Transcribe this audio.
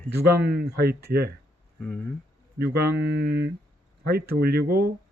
유광 화이트에 유광 화이트 올리고.